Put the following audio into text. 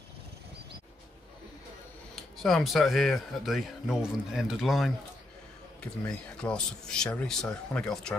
So I'm sat here at the northern end of the line, giving me a glass of sherry, so when I get off the train